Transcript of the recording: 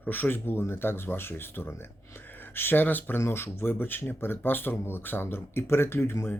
Що щось було не так з вашої сторони. Ще раз приношу вибачення перед пастором Олександром і перед людьми.